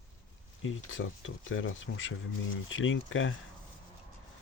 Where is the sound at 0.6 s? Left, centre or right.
Left.